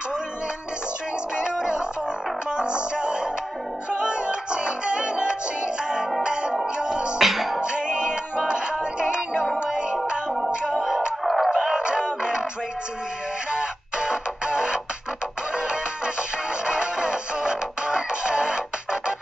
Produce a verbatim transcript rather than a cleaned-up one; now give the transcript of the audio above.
Pulling the strings, beautiful monster. Royalty, energy, I am yours. Playing my heart, ain't no way I'm pure. Bow down and pray to you. Pulling the strings, beautiful monster.